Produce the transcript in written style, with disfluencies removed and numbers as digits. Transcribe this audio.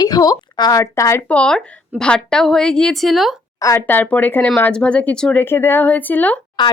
হোক, আর তারপর ভাতটাও হয়ে গিয়েছিল। আর তারপর এখানে মাছ ভাজা কিছু রেখে দেওয়া হয়েছিল। আর।